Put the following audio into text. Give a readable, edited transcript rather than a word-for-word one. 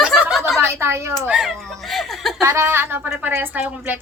Basta mga babae tayo. Oo. Para ano, pare-parehas tayo kumpleto.